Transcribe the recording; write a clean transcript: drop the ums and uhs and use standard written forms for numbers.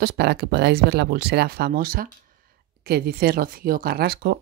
Esto es para que podáis ver la pulsera famosa que dice Rocío Carrasco.